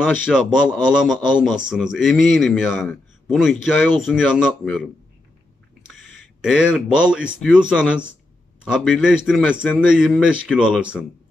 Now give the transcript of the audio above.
Aşağı bal almazsınız. Eminim yani. Bunu hikaye olsun diye anlatmıyorum. Eğer bal istiyorsanız ha birleştirmezsen de 25 kilo alırsın.